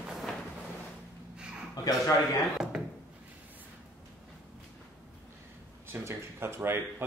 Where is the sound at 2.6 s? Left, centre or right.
Centre.